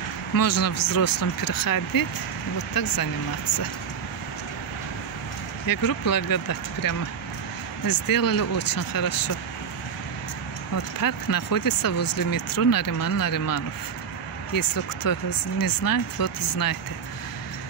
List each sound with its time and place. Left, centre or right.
0.4 s speech: left
5.7 s speech: left
11.0 s speech: left